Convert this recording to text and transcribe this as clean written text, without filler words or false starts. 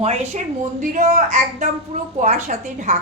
মহেশের মন্দিরও একদম পুরো কুয়াশাতে ঢাকা।